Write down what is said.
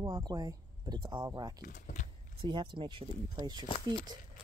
Walkway, but it's all rocky. So you have to make sure that you place your feet.